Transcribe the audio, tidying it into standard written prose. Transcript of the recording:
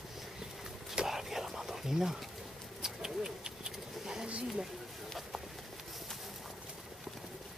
Spara via la Madonina. L'asilo.